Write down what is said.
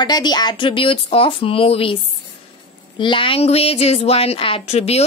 What are the attributes of movies? Language is one attribute.